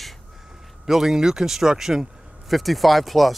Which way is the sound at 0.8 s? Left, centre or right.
Centre.